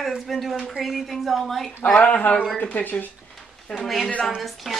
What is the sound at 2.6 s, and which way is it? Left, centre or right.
Speech, left.